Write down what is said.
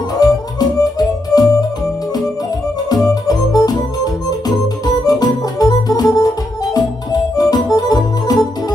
(no speech)